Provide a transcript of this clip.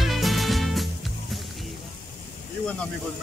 Y bueno, amigos,